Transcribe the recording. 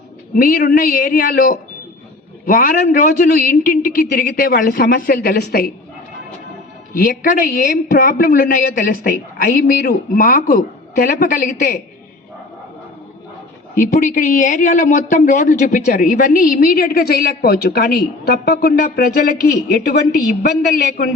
మీరున్న ఏరియాలో వారం రోజులు ఇంటింటికి తిరిగితే వాళ్ళ సమస్యలు తెలుస్తాయి, ఎక్కడ ఏం ప్రాబ్లంలు ఉన్నాయో తెలుస్తాయి. అవి మీరు మాకు తెలపగలిగితే, ఇప్పుడు ఇక్కడ ఈ ఏరియాలో మొత్తం రోడ్లు చూపించారు, ఇవన్నీ ఇమీడియట్గా చేయలేకపోవచ్చు, కానీ తప్పకుండా ప్రజలకి ఎటువంటి ఇబ్బందులు లేకుండా.